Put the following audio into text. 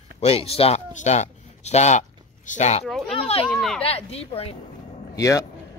Wait, stop, stop, stop, stop. Don't throw anything in there. That deep or anything. Yep.